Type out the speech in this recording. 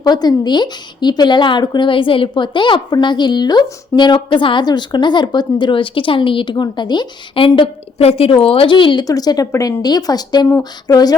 పోతుంది. ఈ పిల్లలు ఆడుకునే వయసు వెళ్ళిపోతే అప్పుడు నాకు ఇల్లు నేను ఒక్కసారి తుడుచుకున్నా సరిపోతుంది, రోజుకి చాలా నీట్గా ఉంటుంది. అండ్ ప్రతిరోజు ఇల్లు తుడిచేటప్పుడు అండి, ఫస్ట్ టైము రోజులో.